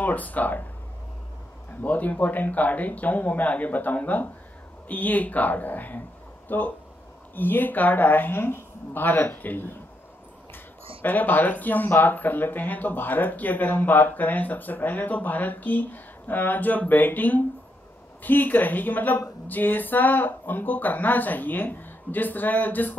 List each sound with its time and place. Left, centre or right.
0.0 s speech: left
1.8 s speech: left
11.1 s speech: left